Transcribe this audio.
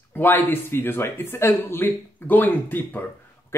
Why this video? Why? It's a little going deeper.